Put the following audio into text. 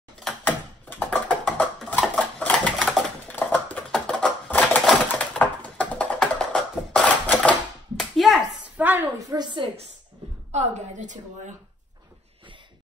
Yes! Finally, first six. Oh, guys, that took a while.